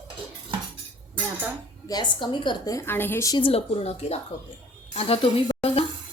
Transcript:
मी आता गॅस कमी करते आणि हे शिजलं पूर्ण की दाखवते. आता तुम्ही बघा.